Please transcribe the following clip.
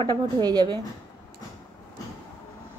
ফটাফট হয়ে যাবে।